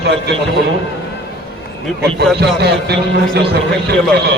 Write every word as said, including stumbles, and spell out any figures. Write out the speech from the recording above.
अध्यक्ष म्हणून, मी पक्षाचा अध्यक्ष म्हणून सर्वेक्षण केलं.